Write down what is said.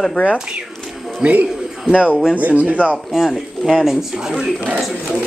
Out of breath? Me? No, Winston, he's all panting.